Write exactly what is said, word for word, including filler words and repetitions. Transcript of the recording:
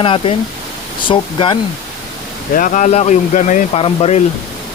Natin, soap gun. Kaya akala ko yung gun na yun parang baril.